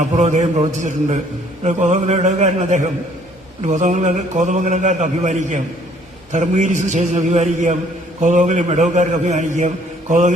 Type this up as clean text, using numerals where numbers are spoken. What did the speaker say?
അപ്പുറം അദ്ദേഹം പ്രവർത്തിച്ചിട്ടുണ്ട്. കോതമംഗലം ഇടവകാരൻ അദ്ദേഹം. കോതമംഗലംകാർക്ക് അഭിമാനിക്കാം, ധർമ്മഗിരി സുവിശേഷത്തിന് അഭിമാനിക്കാം, കോതമംഗലം ഇടവക്കാർക്ക് അഭിമാനിക്കാം, കോതമംഗലം.